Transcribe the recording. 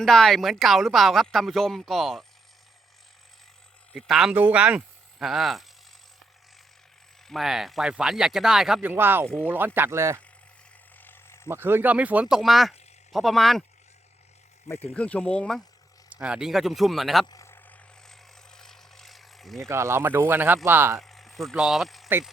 ได้เหมือนเก่าหรือเปล่าครับท่านผู้ชมก็ ติดตามดูกัน แม่ใฝ่ฝันอยากจะได้ครับอย่างว่าโอ้โหร้อนจัดเลย เมื่อคืนก็มีฝนตกมาพอประมาณ ไม่ถึงครึ่งชั่วโมงมั้ง ดินก็ชุ่มๆหน่อยนะครับ ทีนี้ก็เรามาดูกันนะครับว่าสุดหล่อติด